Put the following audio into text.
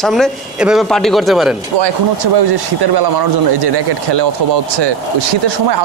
সামনে এভাবে পার্টি করতে পারেন। তো এখন হচ্ছে ভাই ওই যে শীতের বেলা মানুষজন এই যে র্যাকেট খেলে অথবা হচ্ছে শীতের সময়।